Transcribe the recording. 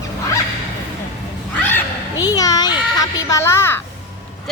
นี่ไงคาปิบาร่า